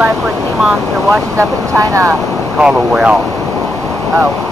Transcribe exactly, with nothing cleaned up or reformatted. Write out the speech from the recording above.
Five foot sea monster washes up in China. Called a whale. Oh.